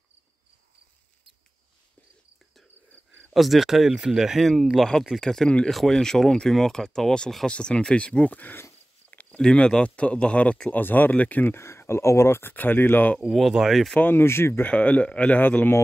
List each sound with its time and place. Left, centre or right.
3.3 s speech: centre
9.1 s a sound: left
9.4 s speech: centre
10.8 s speech: left
11.5 s speech: left
13.3 s speech: centre
13.9 s speech: left
14.6 s speech: left